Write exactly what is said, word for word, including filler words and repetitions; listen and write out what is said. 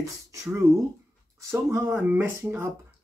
It's true. Somehow I'm messing up.